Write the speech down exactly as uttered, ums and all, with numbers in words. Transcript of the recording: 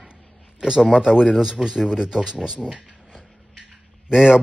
Get some matter where they're not supposed to even dey talk small small. Then.